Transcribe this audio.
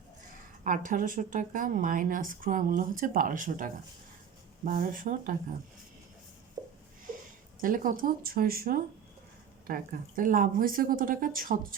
1800 টাকা মাইনাস ক্রয় মূল্য হচ্ছে 1200 টাকা, 1200 টাকা, তাহলে কত? 600 টাকা। তাহলে লাভ হয়েছে কত টাকা?